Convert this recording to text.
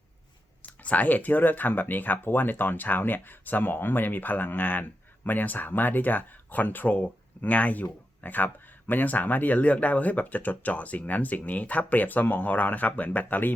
สาเหตุที่เลือกทำแบบนี้ครับ เพราะว่าในตอนเช้าเนี่ยสมองมันยังมีพลังงาน มันยังสามารถที่จะ control ง่ายอยู่นะครับ มันยังสามารถที่จะเลือกได้ว่าเฮ้ยแบบจะจดจ่อสิ่งนั้นสิ่งนี้ ถ้าเปรียบสมองของเรานะครับเหมือนแบตเตอรี่